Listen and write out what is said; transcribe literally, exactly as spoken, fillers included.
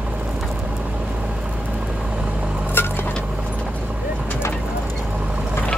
(no speech)